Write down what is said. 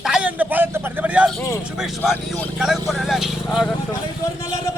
தாய் என்ற பாதத்தை பணிந்தபடியால் சுபிஷ்மா, நீ உன் கழகத்தோட நல்லா ஆகட்டும். கழகத்தோடு நல்லா.